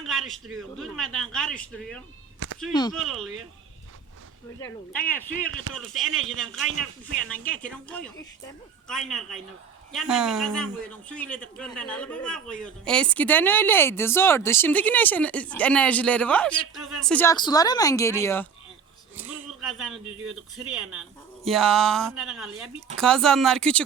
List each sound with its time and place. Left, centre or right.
0.0 s a man's voice: centre
2.4 s a sound: right
2.7 s speech: centre
3.1 s a man's voice: centre
4.6 s a man's voice: centre
5.3 s speech: right
5.7 s a man's voice: centre
19.1 s a sound: centre
20.2 s a man's voice: centre